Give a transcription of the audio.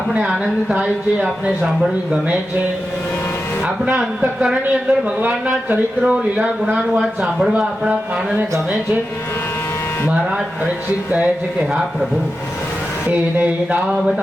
આપણે આનંદ થાય છે, આપને સાંભળવી ગમે છે. આપણા અંતઃકરણની અંદર ભગવાનના ચરિત્રો, લીલા, ગુણાનુવાદ સાંભળવા આપણા કાનને ગમે છે. મહારાજ પરીક્ષિત કહે છે કે હા પ્રભુ, એને.